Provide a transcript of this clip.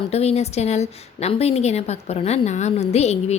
To Venus channel. நம்ம இன்றைக்கி என்ன பார்க்க போகிறோம்னா, நான் வந்து எங்கள்